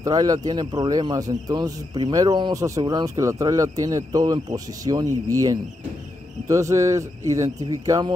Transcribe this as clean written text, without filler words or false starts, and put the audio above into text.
Traila tiene problemas, entonces primero vamos a asegurarnos que la traila tiene todo en posición y bien. Entonces identificamos.